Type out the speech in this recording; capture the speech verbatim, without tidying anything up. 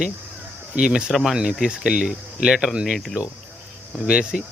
ఈ మిశ్రమాన్ని తీసుకెళ్ళి లీటర్ నీటిలో వేసి.